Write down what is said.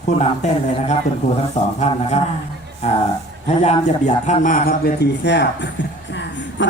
ผู้นำเต้นเลยนะครับคุณครูทั้งสองท่านนะครับ พยายามจะเบียดท่านมากครับเวทีแคบ ค่ะ ท่าน